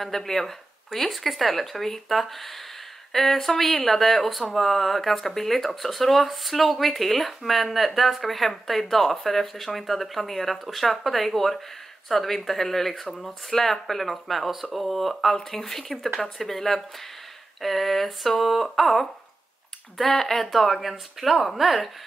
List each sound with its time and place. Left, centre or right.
0.0 s speech: centre
20.5 s speech: centre